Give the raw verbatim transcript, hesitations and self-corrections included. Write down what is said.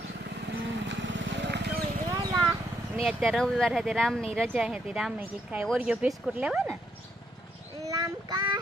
હમ. ને અત્યારે રવિવાર હતી, રામની રજા હતી. રામે કે ખાય ઓરિયો બિસ્કુટ લેવા ને. લામ.